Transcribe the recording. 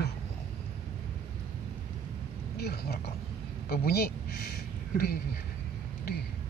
Dia ngerekam. Berbunyi. Duh. Duh.